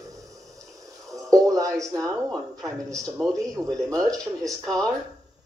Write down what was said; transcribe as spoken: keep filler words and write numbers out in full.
All eyes now on Prime Minister Modi, who will emerge from his car.